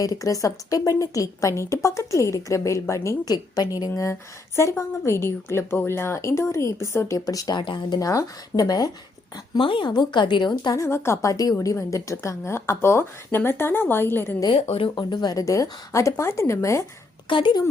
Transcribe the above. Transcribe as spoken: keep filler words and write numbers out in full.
இருக்கிற சப்ஸ்கிரைப் பட்டனை கிளிக் பண்ணிவிட்டு பக்கத்தில் இருக்கிற பெல் பட்டனையும் கிளிக் பண்ணிடுங்க. சரி வாங்க வீடியோக்குள்ளே போகலாம். இந்த ஒரு எபிசோட் எப்படி ஸ்டார்ட் ஆகுதுன்னா, நம்ம மாயாவும் கதிரும் தனாவை காப்பாற்றி ஓடி வந்துட்டுருக்காங்க. அப்போது நம்ம தனா வாயிலிருந்து ஒரு ஒன்று வருது. அதை பார்த்து நம்ம கதிரும்.